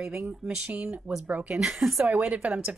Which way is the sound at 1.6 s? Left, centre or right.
Centre.